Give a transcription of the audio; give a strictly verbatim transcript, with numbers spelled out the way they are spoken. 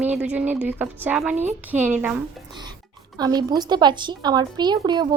মেয়ে দুজনে দুই কাপ চা বানিয়ে খেয়ে নিলাম। আমি বুঝতে পারছি আমার প্রিয় প্রিয়।